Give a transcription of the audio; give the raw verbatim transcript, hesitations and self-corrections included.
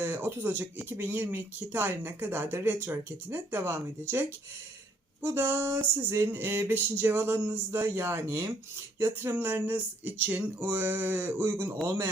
otuz Ocak iki bin yirmi iki tarihine kadar da retro hareketine devam edecek. Bu da sizin beşinci ev alanınızda, yani yatırımlarınız için uygun olmayan